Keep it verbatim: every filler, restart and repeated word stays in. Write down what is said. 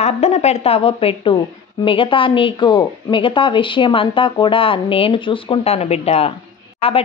ప్రార్థన పెడతావో పెట్టు, మిగతా నీకు మిగతా విషయం అంతా కూడా నేను చూసుకుంటాను బిడ్డ. కాబట్టి.